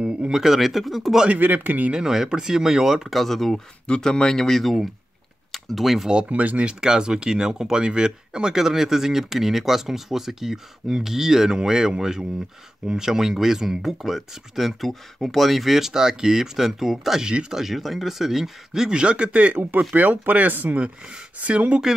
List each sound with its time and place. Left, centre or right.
0.3 s speech: centre
1.4 s speech: right
2.0 s speech: centre
3.8 s speech: left; by 6.0 s centre
6.2 s speech: right
6.6 s speech: right
8.5 s speech: centre
17.2 s speech: right
17.5 s speech: centre; by 20.8 s right
21.4 s speech: right